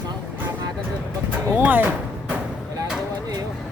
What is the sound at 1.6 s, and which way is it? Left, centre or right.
Speech, right.